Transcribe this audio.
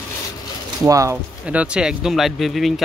Wow, এটা হচ্ছে একদম light baby pink.